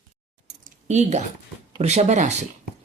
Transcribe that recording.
ಈಗ ವೃಷಭ ರಾಶಿ.